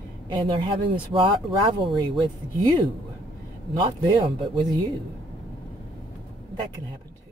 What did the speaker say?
And they're having this rivalry with you. Not them, but with you. That can happen too.